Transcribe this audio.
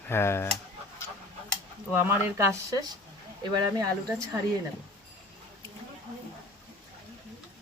হ্যাঁ। তো আমার এর কাজ শেষ, এবার আমি আলুটা ছাড়িয়ে নেব।